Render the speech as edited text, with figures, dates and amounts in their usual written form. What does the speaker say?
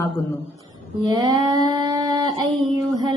ആകുന്നു. يا أيها.